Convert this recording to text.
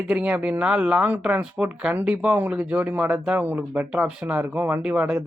எடுக்கிறீங்க அப்படின்னா long transport கண்டிப்பாக உங்களுக்கு ஜோடி மாடை தான் உங்களுக்கு பெட்டர் ஆப்ஷனாக இருக்கும். வண்டி வாடகை.